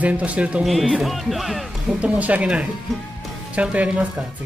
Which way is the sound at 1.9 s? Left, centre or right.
Centre.